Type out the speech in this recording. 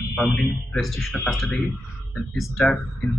Vomiting restriction ফার্স্টে দেখি, start in.